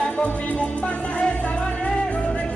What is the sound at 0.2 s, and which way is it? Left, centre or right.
Music, left.